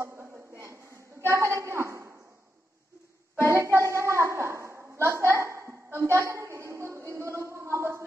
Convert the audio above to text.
कर सकते हैं। तो क्या करेंगे हम, पहले क्या लिया है आपका प्लस है, तो हम क्या करेंगे, इनको इन दोनों को हम आपस में।